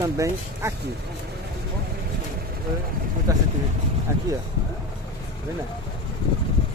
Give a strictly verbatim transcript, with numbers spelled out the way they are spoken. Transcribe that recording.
Também aqui. Aqui, ó. Vendo?